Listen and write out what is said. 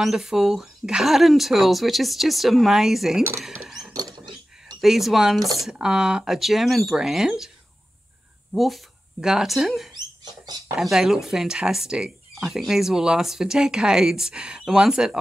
Wonderful garden tools, which is just amazing. These ones are a German brand, Wolfgarten, and they look fantastic. I think these will last for decades. The ones that